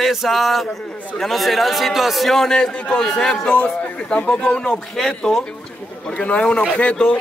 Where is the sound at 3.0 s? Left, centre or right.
Centre.